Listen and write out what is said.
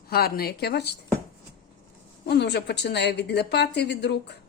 Гарне, яке, бачите? Воно вже починає відлипати від рук.